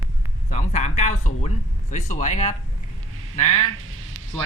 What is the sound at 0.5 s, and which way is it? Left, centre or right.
Speech, centre.